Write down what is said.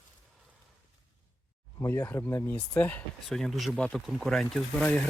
Моє грибне місце. Сьогодні дуже багато конкурентів збирає гриби.